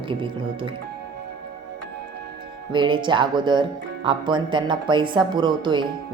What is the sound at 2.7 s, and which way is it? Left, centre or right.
Speech, centre.